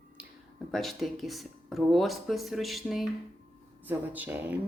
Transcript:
Ви бачите, якийсь розпис ручний, золочення.